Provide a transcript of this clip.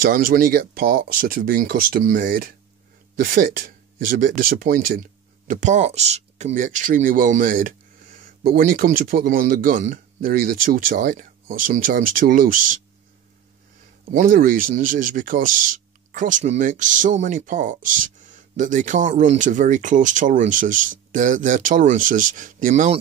Sometimes when you get parts that have been custom made, the fit is a bit disappointing. The parts can be extremely well made, but when you come to put them on the gun, they're either too tight or sometimes too loose. One of the reasons is because Crosman makes so many parts that they can't run to very close tolerances. Their tolerances, the amount